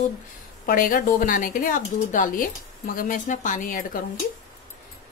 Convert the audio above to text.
दूध पड़ेगा डो बनाने के लिए, आप दूध डालिए, मगर मैं इसमें पानी ऐड करूंगी।